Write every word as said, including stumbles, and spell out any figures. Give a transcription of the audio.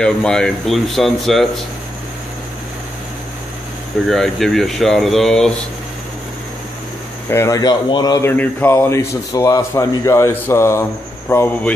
Of my blue sunsets. Figure I'd give you a shot of those. And I got one other new colony since the last time you guys uh, probably